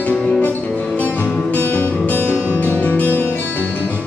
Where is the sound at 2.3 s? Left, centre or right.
Right.